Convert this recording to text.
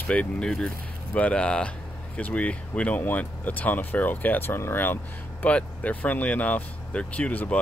Spayed and neutered, but because we don't want a ton of feral cats running around. But they're friendly enough, they're cute as a button.